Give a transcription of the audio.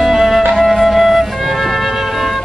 (no speech)